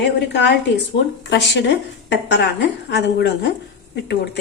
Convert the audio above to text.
ഒരു 1/4 teaspoon crushed പെപ്പറാണ്, അതും കൂടെ ഒന്ന് ഇട്ട് കൊടുത്ത്.